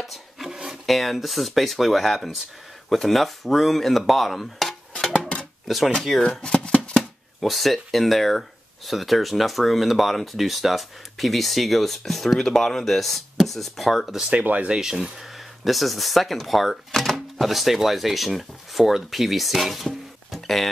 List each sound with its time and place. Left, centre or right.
0.0 s a sound: centre
0.8 s speech: centre
6.4 s shuffling cards: centre
7.0 s speech: centre
14.8 s speech: centre
20.3 s a sound: centre